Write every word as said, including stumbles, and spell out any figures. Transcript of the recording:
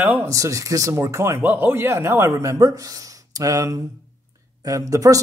And so he gives some more coin. Well, oh yeah, now I remember. Um, um, the person.